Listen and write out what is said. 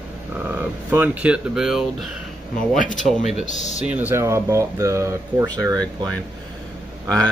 Fun kit to build. My wife told me that seeing as how I bought the Corsair eggplane, I